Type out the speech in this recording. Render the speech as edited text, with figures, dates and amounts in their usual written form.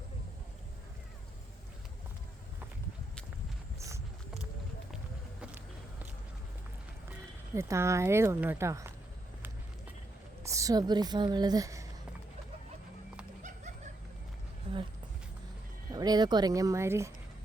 ഇത് താഴെ തോന്നുന്നു കേട്ടോ സ്ട്രോബെറി ഫാം ഉള്ളത്. അവിടെ ഏതോ കുരങ്ങന്മാർ.